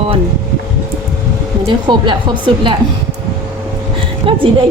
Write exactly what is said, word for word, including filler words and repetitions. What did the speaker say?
น มันได้ครบแล้วครบสุดแล้ว ก็สิได้.